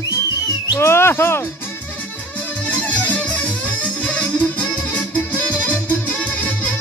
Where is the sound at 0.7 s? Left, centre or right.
Left.